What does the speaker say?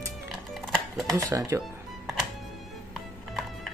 Agak susah, cok.